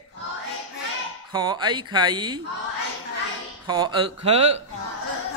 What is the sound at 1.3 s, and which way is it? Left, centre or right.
Speech, centre.